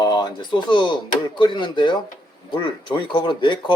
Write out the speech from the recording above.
이제 소스 물 끓이는데요. 물 종이컵으로 4컵.